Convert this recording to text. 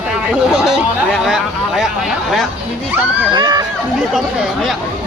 โอ้โหอะไรอะอะไรอะอะไรอะ มีมีปั๊มแขนมีมีปั๊มแขน อะไรอะ